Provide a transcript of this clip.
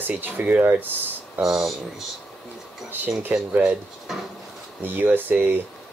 SH Figuarts Shinken Red, the USA.